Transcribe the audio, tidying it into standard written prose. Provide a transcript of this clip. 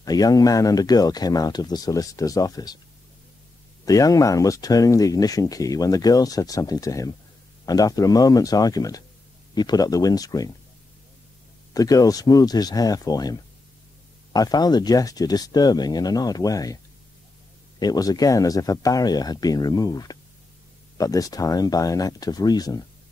A young man and a girl came out of the solicitor's office. The young man was turning the ignition key when the girl said something to him, and after a moment's argument, he put up the windscreen. The girl smoothed his hair for him. I found the gesture disturbing in an odd way. It was again as if a barrier had been removed, but this time by an act of reason.